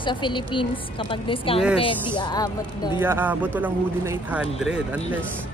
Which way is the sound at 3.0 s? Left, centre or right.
Centre.